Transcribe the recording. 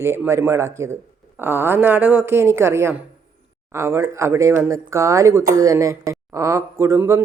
മരുമകളാക്കിയത്. ആ നാടകമൊക്കെ എനിക്കറിയാം. അവൾ അവിടെ വന്ന് കാല് കുത്തിയത് തന്നെ ആ കുടുംബം.